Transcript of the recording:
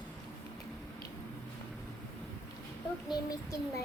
ลูกนี้มีกินไหม